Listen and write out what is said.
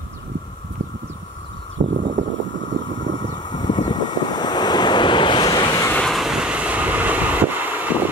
(no speech)